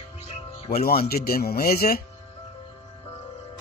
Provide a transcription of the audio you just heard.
وألوان جدا مميزة.